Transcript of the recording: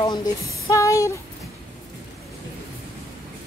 On the side.